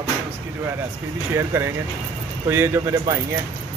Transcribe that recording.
उसकी जो है रेसिपी भी शेयर करेंगे। तो ये जो मेरे भाई हैं।